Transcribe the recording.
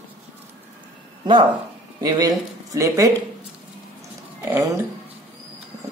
Now we will flip it and